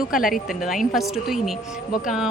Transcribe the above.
Colour ಇತ್ತುಂಡು, ಐನ್ first ತೂಯಿನಿ. ಬೊಕ.